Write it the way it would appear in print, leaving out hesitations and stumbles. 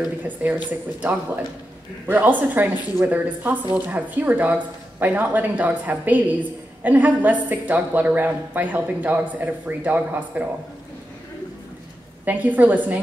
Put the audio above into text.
Because they are sick with dog blood. We're also trying to see whether it is possible to have fewer dogs by not letting dogs have babies and to have less sick dog blood around by helping dogs at a free dog hospital. Thank you for listening.